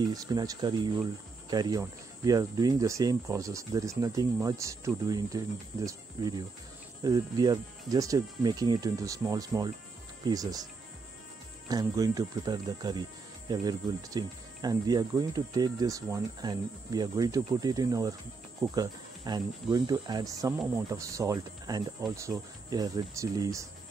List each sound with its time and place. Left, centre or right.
0.0 s speech: centre